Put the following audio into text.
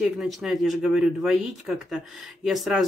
Начинает, я же говорю, двоить как-то. Я сразу